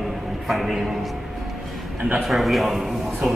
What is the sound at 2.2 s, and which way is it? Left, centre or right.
Music, centre.